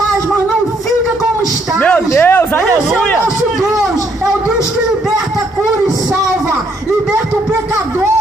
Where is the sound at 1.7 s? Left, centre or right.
Left.